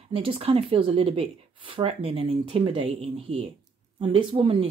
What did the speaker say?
And it just kind of feels a little bit threatening and intimidating here. And this woman